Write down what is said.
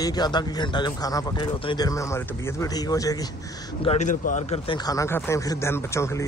एक आधा घंटा जब खाना पकेगा उतनी देर में हमारी तबीयत भी ठीक हो जाएगी। गाड़ी इधर पार करते हैं, खाना खाते हैं, फिर then बच्चों के लिए।